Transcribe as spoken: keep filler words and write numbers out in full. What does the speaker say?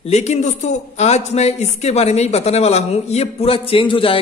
लेकिन दोस्तों आज मैं इसके बारे में ही बताने वाला हूँ, ये पूरा चेंज हो जाएगा।